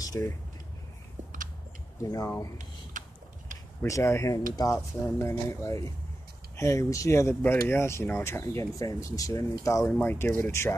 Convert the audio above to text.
You know, we sat here and we thought for a minute, like, hey, we see everybody else, you know, trying to get famous and shit, and we thought we might give it a try.